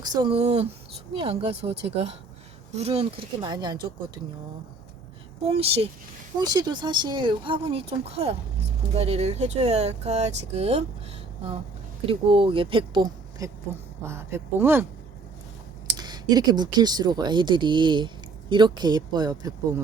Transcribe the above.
성은 손이 안 가서 제가 물은 그렇게 많이 안 줬거든요. 홍시도 사실 화분이 좀 커요. 분갈이를 해줘야 할까 지금. 그리고 이게 백봉. 와, 백봉은 이렇게 묵힐수록 애들이 이렇게 예뻐요. 백봉은.